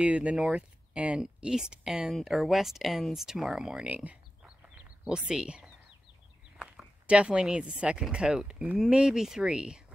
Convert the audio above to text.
Do the north and east end or west ends tomorrow morning. We'll see. Definitely needs a second coat, maybe three.